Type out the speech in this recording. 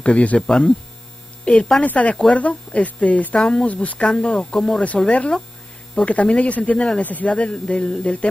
¿Qué dice PAN? El PAN está de acuerdo, estábamos buscando cómo resolverlo, porque también ellos entienden la necesidad del tema.